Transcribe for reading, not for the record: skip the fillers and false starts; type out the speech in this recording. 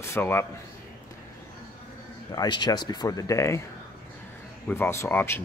Fill up the ice chest before the day. We've also optioned